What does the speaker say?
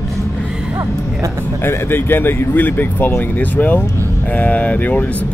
Yeah. And they again a really big following in Israel. They already.